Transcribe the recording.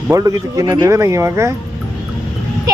বলতো কিছু কিনে দেবে নাকি আমাকে?